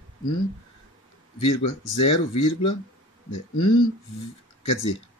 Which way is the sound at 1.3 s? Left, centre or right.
Left.